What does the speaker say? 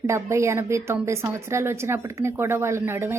70, 80, 90 సంవత్సరాలు వచ్చినప్పటికీ కూడా వాళ్ళ నడుము.